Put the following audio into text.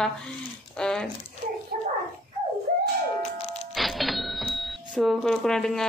So kalau korang dengar.